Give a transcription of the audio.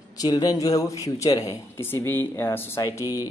Children जो है वो फ्यूचर है किसी भी सोसाइटी।